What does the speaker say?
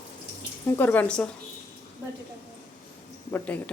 શું કરવાનું છો? બટેટા. બટેટા.